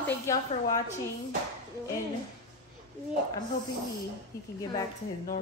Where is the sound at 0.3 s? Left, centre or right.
Centre.